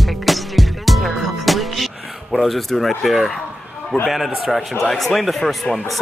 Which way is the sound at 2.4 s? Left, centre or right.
Centre.